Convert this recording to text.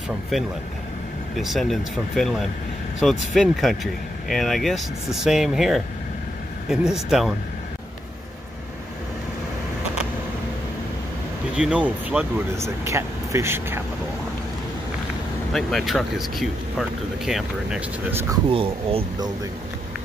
From Finland, descendants from Finland. So it's Finn country, and I guess it's the same here in this town. Did you know Floodwood is a catfish capital? I think my truck is cute, parked with a camper next to this cool old building.